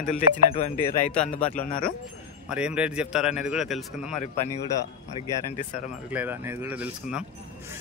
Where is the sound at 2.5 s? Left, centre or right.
Centre.